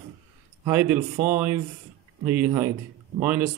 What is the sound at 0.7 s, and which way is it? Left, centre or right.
Speech, centre.